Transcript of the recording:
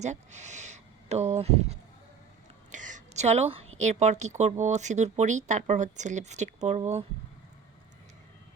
যাক। তো চলো এরপর কি করব, সিঁদুর পরি, তারপর হচ্ছে লিপস্টিক পরবো।